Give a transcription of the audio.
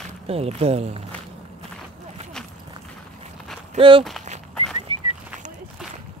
Bella, Bella. Roo.